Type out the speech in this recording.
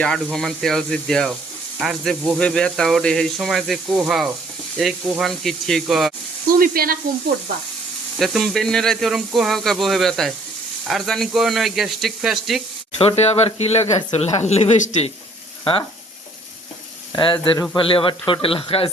8 ঘমান তেল যে দেও আর যে বহে ব্যথা ওঠে, এই সময় যে কোহাও, এই কোহান কি ঠিক হয়? তুমি পেনা কম পড়বা। তা তুমি বেন্নে রাইতে ওরম কোহাও কা বহে ব্যথায়? আর জানি কোন নয় গ্যাস্ট্রিক ফ্যাস্টিক। ঠোঁটে আবার কি লাগাইছো? লাল লিপস্টিক? হ্যাঁ, এই যে রূপালি আবার ঠোঁটে লাগাইছে।